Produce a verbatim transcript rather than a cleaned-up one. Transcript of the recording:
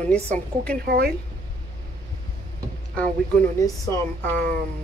Need some cooking oil, and we're gonna need some um.